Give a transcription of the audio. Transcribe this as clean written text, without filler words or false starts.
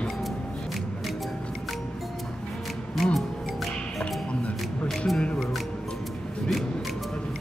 맞네. 빨리 추천 좀 해줘봐요. 우리?